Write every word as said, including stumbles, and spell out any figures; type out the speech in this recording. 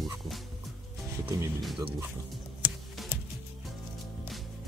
Заглушку. Это мебельная заглушка.